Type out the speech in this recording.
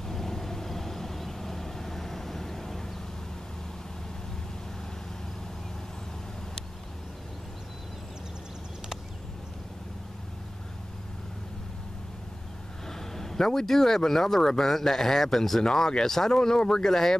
Now we do have another event that happens in August. I don't know if we're going to have